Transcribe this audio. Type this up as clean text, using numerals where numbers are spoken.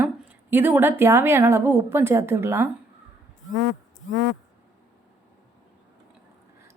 இது கூட தேவையான அளவு உப்பும் சேர்த்துடலாம்.